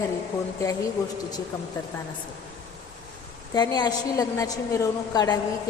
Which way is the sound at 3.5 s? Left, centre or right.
Centre.